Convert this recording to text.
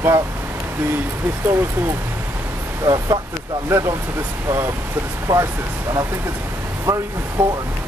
About the historical factors that led on to this crisis, and I think it's very important.